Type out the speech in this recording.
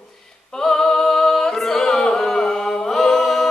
По.